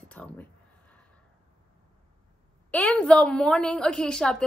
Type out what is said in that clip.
To tell me. In the morning, okay, sharp.